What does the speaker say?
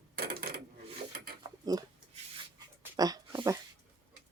ไปเข้าไป